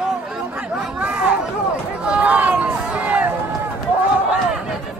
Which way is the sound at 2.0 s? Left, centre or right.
Centre.